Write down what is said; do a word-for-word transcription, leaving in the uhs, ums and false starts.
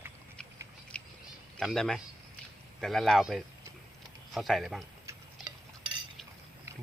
จำได้ไหม แต่ละลาวไป เขาใส่อะไรบ้าง